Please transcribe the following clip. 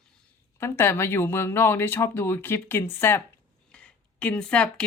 ตั้งแต่มาอยู่เมืองนอกนี่ชอบดูคลิปกินแซบ กินแซบกิ